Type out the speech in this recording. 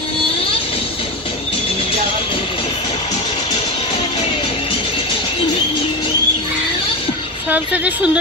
সবচেয়ে সুন্দর।